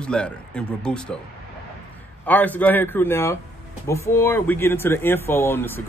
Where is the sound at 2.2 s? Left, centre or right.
Centre.